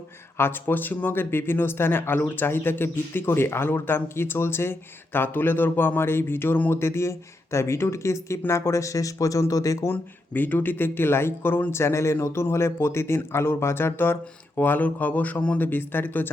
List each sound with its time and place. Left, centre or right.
0.3 s speech: left
9.8 s speech: left